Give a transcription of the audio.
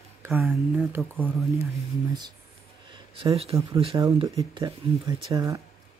Kana tokoro ni arimasu. Saya sudah berusaha untuk tidak membaca.